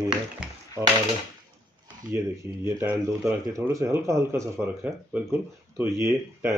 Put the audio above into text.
है। और ये देखिए, ये टैन दो तरह के, थोड़े से हल्का हल्का सा फ़र्क है बिल्कुल। तो ये टैन।